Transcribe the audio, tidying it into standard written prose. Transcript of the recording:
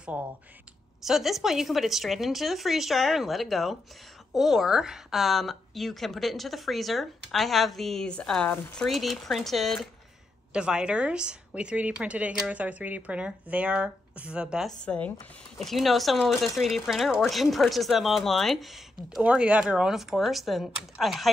So at this point, you can put it straight into the freeze dryer and let it go, or you can put it into the freezer. I have these 3D printed dividers. We 3D printed it here with our 3D printer. They are the best thing. If you know someone with a 3D printer or can purchase them online, or you have your own, of course, then I